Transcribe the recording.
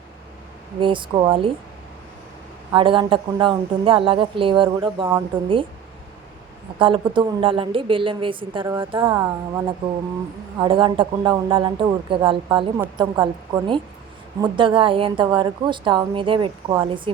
వేసుకోవాలి. అడగంటకుండా ఉంటుంది, అలాగే ఫ్లేవర్ కూడా బాగుంటుంది. కలుపుతూ ఉండాలండి. బెల్లం వేసిన తర్వాత మనకు అడగంటకుండా ఉండాలంటే ఊరికే కలపాలి. మొత్తం కలుపుకొని ముద్దగా అయ్యేంత వరకు స్టవ్ మీదే పెట్టుకోవాలి.